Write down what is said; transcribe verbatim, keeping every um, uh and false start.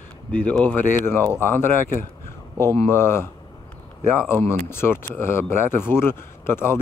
Die de overheden al aanreiken om, uh, ja, om een soort uh, beleid te voeren dat al